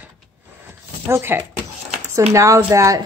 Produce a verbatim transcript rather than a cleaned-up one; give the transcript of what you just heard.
Okay, so now that